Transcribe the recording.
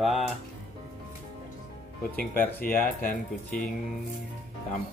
Kucing Persia dan kucing kampung.